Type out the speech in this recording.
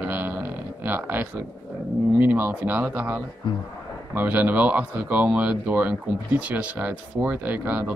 Ja, eigenlijk minimaal een finale te halen. Maar we zijn er wel achter gekomen door een competitiewedstrijd voor het EK dat